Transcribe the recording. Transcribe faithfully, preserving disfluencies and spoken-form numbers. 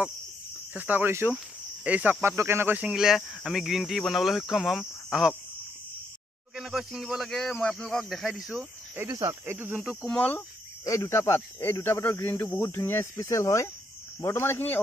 চেষ্টা কৰিছোঁ। এই চাহপাতটো কেনেকৈ ছিঙিলে আমি গ্ৰীণ টি বনাবলৈ সক্ষম হ'ম, আহক। কেনেকৈ ছিঙিব লাগে মই আপোনালোকক দেখাই দিছোঁ। এইটো চাওক, এইটো যোনটো কোমল এই দুটা পাত, এই দুটা পাতৰ গ্ৰীণটো বহুত ধুনীয়া স্পেচিয়েল হয়। বৰ্তমান এইখিনি।